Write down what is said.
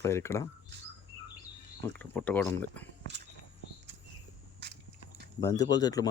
ఇక్కడ పుట్ట కూడా ఉంది. బంతిపూల చెట్లు.